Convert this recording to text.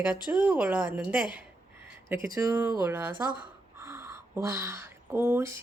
제가 쭉 올라왔는데 이렇게 쭉 올라와서 와, 꽃이.